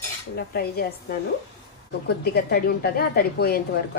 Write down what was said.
ఇలా ఫ్రై చేస్తున్నాను. కొద్దిగా తడి ఉంటుంది, ఆ తడి పోయేంత వరకు.